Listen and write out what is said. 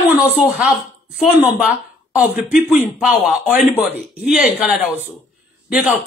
One also have phone number of the people in power or anybody here in Canada also. They can.